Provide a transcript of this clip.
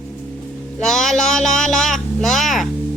รอรอรอรอรอ